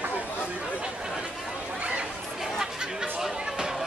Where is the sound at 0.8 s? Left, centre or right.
Centre.